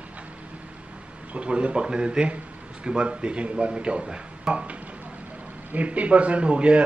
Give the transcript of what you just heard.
इसको थोड़ी देर पकने देते हैं, उसके बाद देखेंगे बाद में क्या होता है। 80% हो गया है।